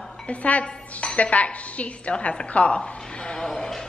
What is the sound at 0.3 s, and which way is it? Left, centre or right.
Speech, left.